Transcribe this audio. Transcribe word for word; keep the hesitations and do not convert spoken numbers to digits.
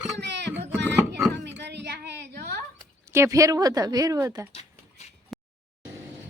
ને ભગવાન આખી હમી કરી જાહે જો. કે ફેરવો હતા, ફેરવો હતા.